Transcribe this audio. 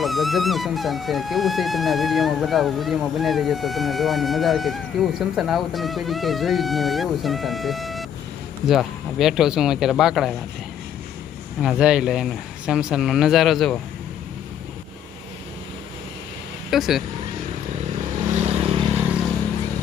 ગજબનું સ્મશાન છે. કેવું છે એ તમને આ વિડીયોમાં બતાવું. વિડીયોમાં બને રહેજો તો તમને જોવાની મજા આવશે. કેવું સ્મશાન આવું તમે કોઈ દી ક્યાંય જોયું જ નહીં હોય એવું સ્મશાન છે. જો આ બેઠો છું હું અત્યારે બાકડા સાથે. હા, જઈ લે એનો સ્મશાનનો નજારો જુઓ. કેવું છે?